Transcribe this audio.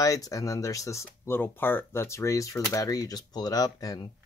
And then there's this little part that's raised for the battery. You just pull it up and